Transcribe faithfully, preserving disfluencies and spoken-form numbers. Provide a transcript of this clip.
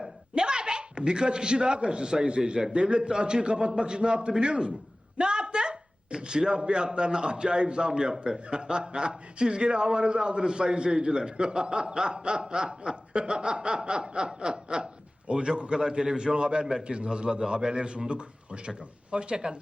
Ne var be? Birkaç kişi daha kaçtı sayın seyirciler. Devlet de açığı kapatmak için ne yaptı biliyor musunuz? Ne yaptı? Silah fiyatlarına acayip zam yaptı. Siz gene havanızı aldınız sayın seyirciler. Olacak o kadar televizyon haber merkezinin hazırladığı haberleri sunduk. Hoşçakalın. Hoşçakalın.